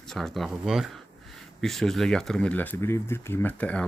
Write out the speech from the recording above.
Çardağı var. Bir sözlə yatırım ediləsi bir evdir. Qiymət də əla.